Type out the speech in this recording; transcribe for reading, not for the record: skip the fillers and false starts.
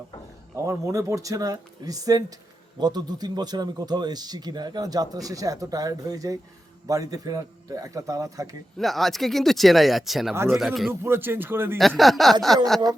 আমার মনে পড়ছে না রিসেন্ট গত 2-3 বছর আমি কোথাও এসেছি কিনা, কারণ যাত্রা শেষে এত টায়ার্ড হয়ে যাই, বাড়িতে ফেরার একটা তাড়া থাকে। না, আজকে কিন্তু চেনা যাচ্ছে না বুড়োদাকে। আজকে কিন্তু লুক পুরো চেঞ্জ করে দিয়েছি। আজকে অনুভব।